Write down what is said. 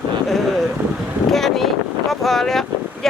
เออ แค่นี้ก็พอแล้ว